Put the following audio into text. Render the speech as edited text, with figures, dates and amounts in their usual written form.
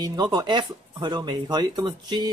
嗰個 F 去到微距，咁啊 G。